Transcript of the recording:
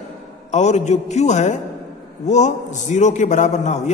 और जो Q है वो 0 के बराबर ना हो।